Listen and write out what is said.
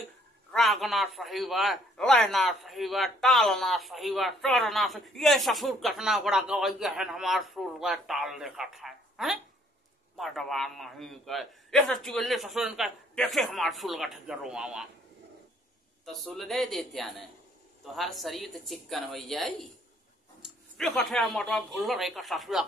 राग ना सही बा, लय ना सही बा, ताल ना सही बा, स्वर ना सही। ये ससुर कितना बड़ा गवैया है, हमार सुर लय ताल देखत है, हैं? मर्दवा नहीं के, ऐसे चुगले ससुर का देखे हमार सुलगत है रोआवा। तो सुलगै देत्या न, तोहार शरीर तो चिक्कन होइ जाई। देखत है मर्दवा भुल्लर एक ससुरा।